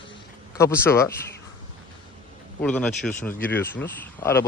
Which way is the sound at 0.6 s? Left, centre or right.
Centre.